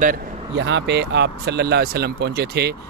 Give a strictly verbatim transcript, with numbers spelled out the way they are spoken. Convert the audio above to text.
यहाँ पे आप सल्लल्लाहु अलैहि वसल्लम पहुँचे थे।